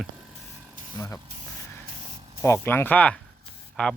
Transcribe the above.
นะครับ คอกหลังคา